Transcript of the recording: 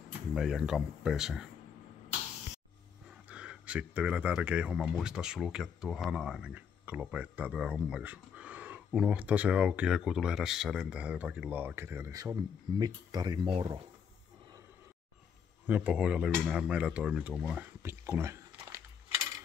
Meidän kamppeeseen. Sitten vielä tärkeä homma muistaa sulkea tuo hana ennen kuin lopettaa tämä homma, jos unohtaa se auki ja joku tulee rässäilen tähän jotakin laakeria, niin se on mittari moro. Ja pohjalevynähän meillä toimi tuommoinen pikkunen.